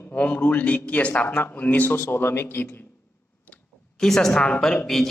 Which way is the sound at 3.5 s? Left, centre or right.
Centre.